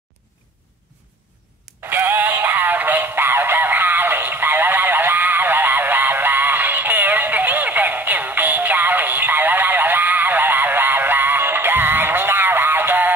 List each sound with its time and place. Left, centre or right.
1.9 s synthetic singing: right